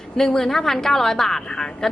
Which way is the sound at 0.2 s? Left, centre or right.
Centre.